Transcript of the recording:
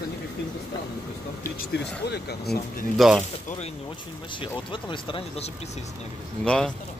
Они каким-то странным. То есть там 3-4 столика, на самом деле, которые не очень большие. А вот в этом ресторане даже присесть негде. Да.